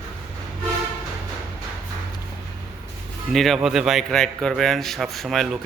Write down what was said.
নিরাপদে bike ride করবেন, সবসময়।